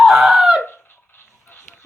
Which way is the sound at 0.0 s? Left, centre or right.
Centre.